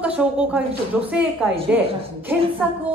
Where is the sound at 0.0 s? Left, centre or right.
Centre.